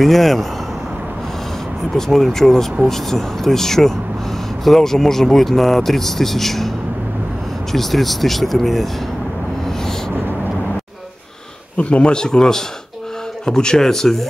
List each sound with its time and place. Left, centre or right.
0.0 s speech: centre
2.0 s speech: centre
7.7 s speech: centre
11.7 s speech: left; by 14.2 s centre